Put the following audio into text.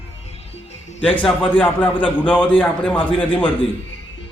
Tax આપવાથી આપણે આ બધા ગુનાઓથી આપણે માફી નથી મળતી.